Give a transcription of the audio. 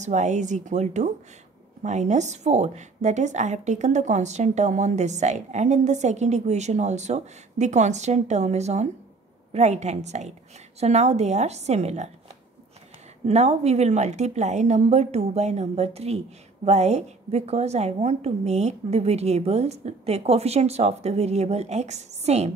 Y is equal to minus 4. That is, I have taken the constant term on this side, and in the second equation also the constant term is on right hand side. So now they are similar. Now we will multiply number 2 by number 3. Why? Because I want to make the variables, the coefficients of the variable x same.